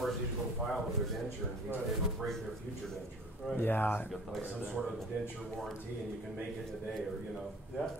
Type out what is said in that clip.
A digital file of their denture in case they ever break their future denture. Right. Yeah. Like some sort of denture warranty, and you can make it today, or you know. Yeah.